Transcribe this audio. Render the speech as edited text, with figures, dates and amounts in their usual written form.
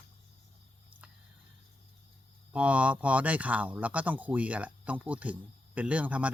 พอได้ข่าวเราก็ต้องคุยกันแหละต้องพูดถึงเป็นเรื่องธรรม